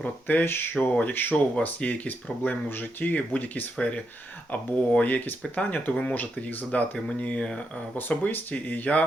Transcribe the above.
Про те, що якщо у вас є якісь проблеми в житті в будь-якій сфері або є якісь питання, то ви можете їх задати мені в особисті, і я